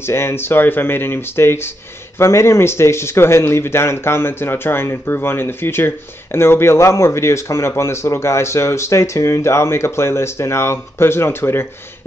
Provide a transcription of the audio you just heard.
And sorry if I made any mistakes. If I made any mistakes, just go ahead and leave it down in the comments and I'll try and improve on it in the future. And there will be a lot more videos coming up on this little guy, so stay tuned. I'll make a playlist and I'll post it on Twitter.